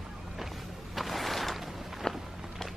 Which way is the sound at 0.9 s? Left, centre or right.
Centre.